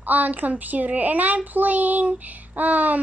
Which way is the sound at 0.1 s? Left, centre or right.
Right.